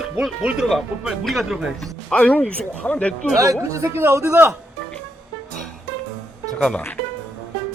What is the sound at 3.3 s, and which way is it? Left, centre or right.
Speech, right.